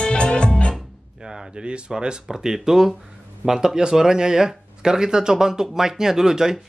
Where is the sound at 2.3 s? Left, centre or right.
Centre.